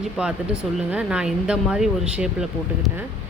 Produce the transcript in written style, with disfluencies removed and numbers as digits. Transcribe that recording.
பார்த்துட்டு சொல்லுங்கள். நான் இந்த மாதிரி ஒரு ஷேப்பில் போட்டுக்கிட்டேன்.